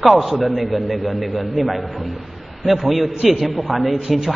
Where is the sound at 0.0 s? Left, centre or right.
Centre.